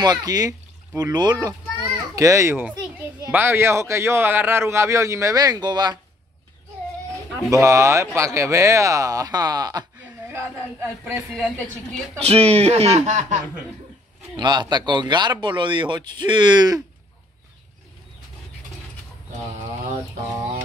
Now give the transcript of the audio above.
Aquí, Pululo. ¿Qué, hijo? Va, viejo, que yo voy a agarrar un avión y me vengo, va. Va, para que vea. Al presidente chiquito. Sí. Hasta con garbo lo dijo. Sí.